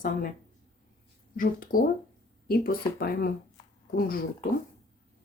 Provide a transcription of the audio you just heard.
Жовтком і посипаємо кунжутом.